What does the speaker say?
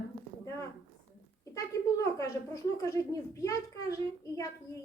Да. І так і було, каже, пройшло, каже, днів 5, каже, і як її.